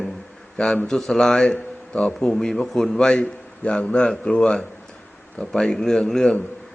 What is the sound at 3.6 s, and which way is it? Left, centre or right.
A man's voice, left.